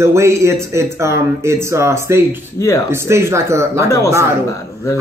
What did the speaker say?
The way it's staged. It's staged like a battle.